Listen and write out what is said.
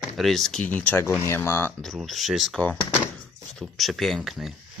Ryski, niczego nie ma, drut, wszystko. Po prostu przepiękny.